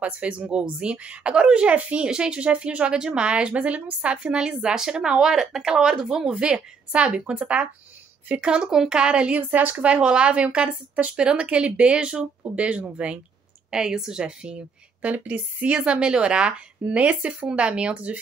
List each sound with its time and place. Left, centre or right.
0.0 s speech: right
9.5 s a woman's voice: right
9.8 s speech: right
13.7 s speech: centre